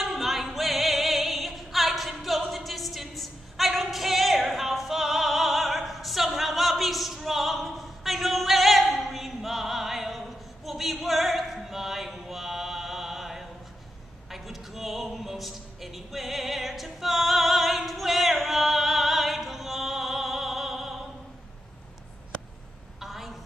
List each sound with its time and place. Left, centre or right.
0.0 s singing: centre
14.3 s music: centre
22.9 s a sound: centre